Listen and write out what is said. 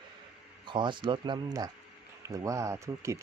คอร์สลดน้ำหนัก หรือว่าธุรกิจ